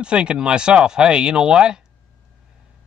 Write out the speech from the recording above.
Thinking to myself, hey, you know what?